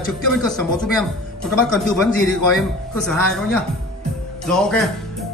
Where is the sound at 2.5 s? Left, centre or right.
Centre.